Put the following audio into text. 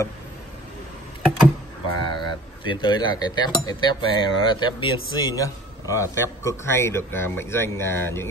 Và tiến tới là cái tép này nó là tép BNC nhá, nó là tép cực hay, được mệnh danh là những.